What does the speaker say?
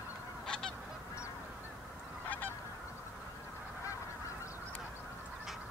(no speech)